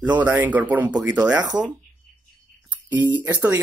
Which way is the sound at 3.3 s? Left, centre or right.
Right.